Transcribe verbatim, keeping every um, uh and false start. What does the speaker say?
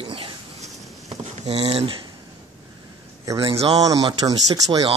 And everything's on. I'm gonna turn the six-way on.